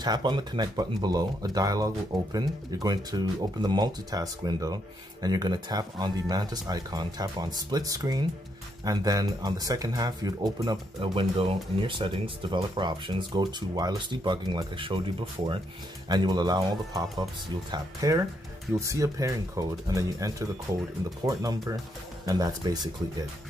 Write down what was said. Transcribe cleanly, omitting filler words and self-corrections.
Tap on the connect button below, a dialog will open. You're going to open the multitask window and you're going to tap on the Mantis icon, tap on split screen, and then on the second half, you'd open up a window in your settings, developer options, go to wireless debugging like I showed you before, and you will allow all the pop-ups. You'll tap pair, you'll see a pairing code, and then you enter the code in the port number, and that's basically it.